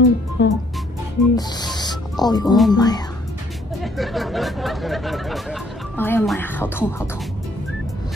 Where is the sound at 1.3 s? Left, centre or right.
Centre.